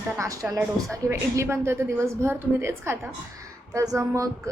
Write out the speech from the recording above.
नाश्त्याला डोसा किंवा इडली बनतं तर दिवसभर तुम्ही तेच खाता. तर मग.